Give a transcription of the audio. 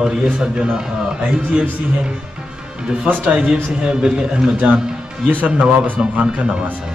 और ये सर जो ना IGFC है, जो फर्स्ट IGFC है ब्रिगेडियर अहमद जान, ये सर नवाब असलम खान का नवासा है।